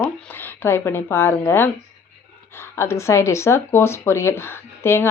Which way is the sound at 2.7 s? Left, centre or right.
Left.